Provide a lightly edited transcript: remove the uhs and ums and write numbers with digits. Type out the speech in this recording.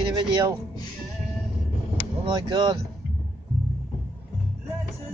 The video. Oh my God.